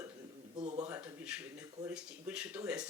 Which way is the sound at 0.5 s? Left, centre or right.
Right.